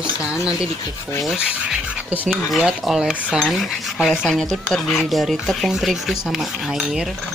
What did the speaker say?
Nanti dikukus. Terus ini buat olesan. Olesannya tuh terdiri dari tepung terigu sama air.